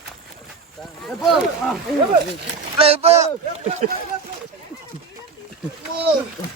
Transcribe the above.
లేపు.